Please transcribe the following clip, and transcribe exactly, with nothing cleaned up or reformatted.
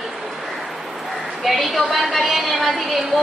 Gedit open કરીએ અને એમાંથી રેનબો.